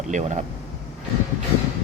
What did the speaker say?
เร็วนะครับ